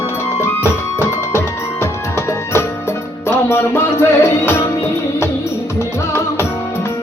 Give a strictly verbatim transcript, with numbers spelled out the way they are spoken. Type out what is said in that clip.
আমার মাঝেই আমি ছিলাম।